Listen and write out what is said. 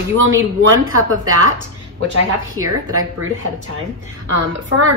You will need 1 cup of that, which I have here that I've brewed ahead of time. For our